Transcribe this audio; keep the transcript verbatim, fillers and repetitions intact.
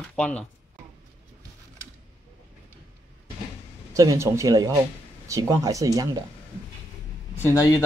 换了。这边重启了以后，情况还是一样的。现在遇到。